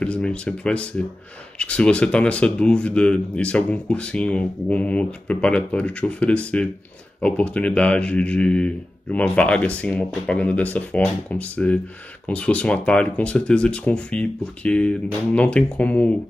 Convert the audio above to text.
Infelizmente sempre vai ser. Acho que se você está nessa dúvida e se algum cursinho, algum outro preparatório te oferecer a oportunidade de uma vaga, assim, uma propaganda dessa forma, como se fosse um atalho, com certeza desconfie, porque não tem como.